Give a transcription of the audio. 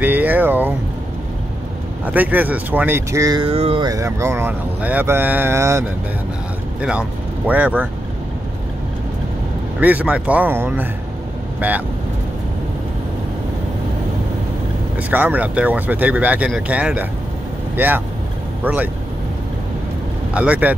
Video. I think this is 22, and I'm going on 11, and then, you know, wherever. I'm using my phone map. This Garmin up there wants me to take me back into Canada. Yeah, really. I looked at